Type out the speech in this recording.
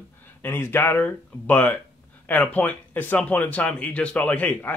and he's got her, but at some point in time, he just felt like, hey, I